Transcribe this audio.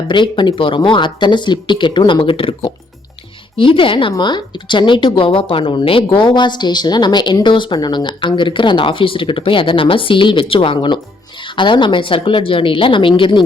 Break பண்ணி போகிறோமோ அத்தனை ஸ்லிப் டிக்கெட்டும் நம்மகிட்ட இருக்கும். இதை நம்ம சென்னை டு கோவா போனோடனே கோவா ஸ்டேஷனில் நம்ம என்டோஸ் பண்ணணுங்க. அங்கே இருக்கிற அந்த ஆஃபீஸர்கிட்ட போய் அதை நம்ம சீல் வச்சு வாங்கணும். அதாவது நம்ம சர்க்குலர் ஜேர்னியில் நம்ம இங்கேருந்து